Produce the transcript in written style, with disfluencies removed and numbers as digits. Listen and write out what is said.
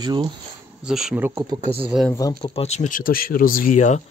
W zeszłym roku pokazywałem wam, popatrzmy, czy to się rozwija.